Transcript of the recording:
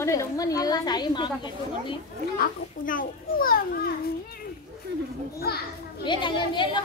Demen ya, saya mau gitu nih. Aku punya uang. Biar jangan biar.